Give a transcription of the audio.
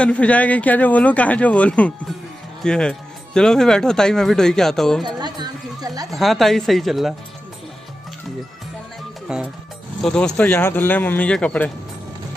Confuse आ गई, क्या जो बोलूँ कहाँ जो बोलूँ, ये है। चलो फिर बैठो ताई, मैं भी डोई के आता हूँ। हाँ ताई सही चल रहा ये। हाँ तो दोस्तों यहाँ धुल रहे हैं मम्मी के कपड़े।